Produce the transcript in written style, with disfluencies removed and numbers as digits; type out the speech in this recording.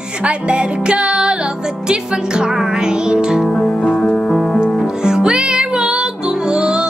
I met a girl of a different kind. We ruled the world.